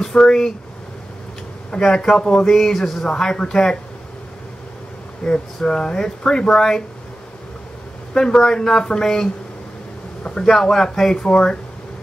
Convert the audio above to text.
Free. I got a couple of these. This is a Hypertech. It's pretty bright. It's been bright enough for me. I forgot what I paid for it.